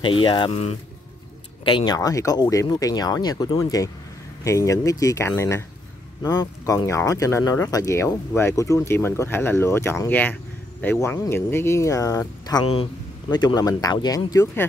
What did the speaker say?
Thì cây nhỏ thì có ưu điểm của cây nhỏ nha cô chú anh chị. Thì những cái chi cành này nè, nó còn nhỏ cho nên nó rất là dẻo. Về cô chú anh chị mình có thể là lựa chọn ra để quấn những cái thân, nói chung là mình tạo dáng trước ha.